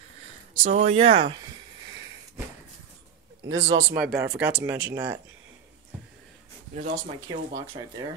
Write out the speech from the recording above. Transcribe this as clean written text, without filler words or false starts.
So yeah. And this is also my bed. I forgot to mention that. And there's also my cable box right there.